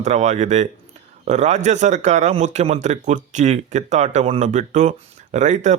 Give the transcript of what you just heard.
ಮಂತ್ರವಾಗಿದೆ. ರಾಜ್ಯ ಸರ್ಕಾರ ಮುಖ್ಯಮಂತ್ರಿ ಕುರ್ಚಿ ಕಿತ್ತಾಟವನ್ನು ಬಿಟ್ಟು ರೈತ.